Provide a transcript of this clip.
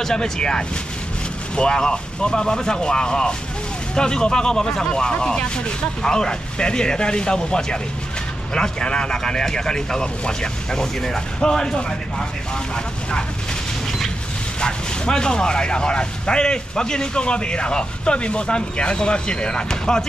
啥欲食的？无啊吼，500无欲插我吼，到底500块无欲插我吼。好来，白你来等恁兜无半只袂？咱行啦，若干呢，行到恁兜我无半只，咱讲真的啦。好啊，你讲来袂怕袂怕，来来来，莫讲吼来啦吼来，来咧，无要紧，你讲我卖啦吼，对面无啥物件，咱讲较真的来。吼。这。